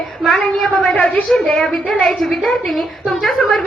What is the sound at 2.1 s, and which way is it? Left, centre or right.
A woman's voice, centre.